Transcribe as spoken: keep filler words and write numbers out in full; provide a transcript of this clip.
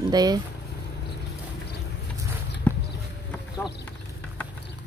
Đây.